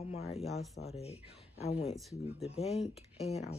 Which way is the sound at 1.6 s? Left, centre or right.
Left.